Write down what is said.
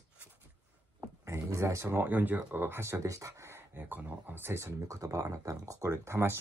イザヤ書の48章でした。この聖書の御言葉をあなたの心に魂